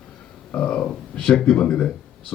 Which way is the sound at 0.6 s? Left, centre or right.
Left.